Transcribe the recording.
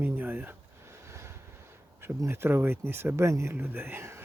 Міняє, щоб не травити ні себе, ні людей.